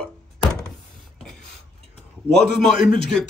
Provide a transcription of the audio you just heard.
Why does my image get